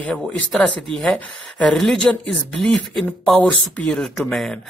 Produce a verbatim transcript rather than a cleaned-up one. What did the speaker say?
है, वो इस तरह से दी है: "Religion is belief in power superior to man।"